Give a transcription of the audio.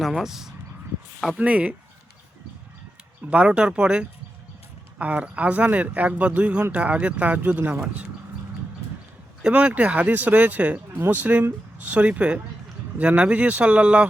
নামাজ আপনি 12টার পরে আর আজানের 1 বা 2 ঘন্টা আগে তাহাজ্জুদ নামাজ। এবং একটি হাদিস রয়েছে মুসলিম শরীফে যে নবীজি সাল্লাল্লাহু